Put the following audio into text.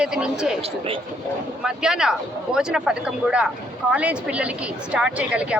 నుంచే మధ్యాహ్న భోజన పథకం కూడా కాలేజ్ పిల్లలకి స్టార్ట్ చేయగలిగే.